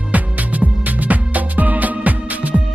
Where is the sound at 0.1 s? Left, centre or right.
Right.